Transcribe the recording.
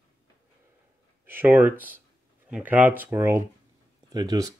Shorts from Cotsworld. They just